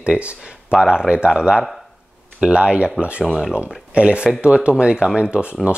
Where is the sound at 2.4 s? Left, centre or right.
Right.